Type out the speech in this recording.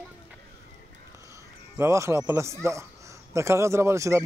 راواخله پلس دا کاغذ راواله چې دا.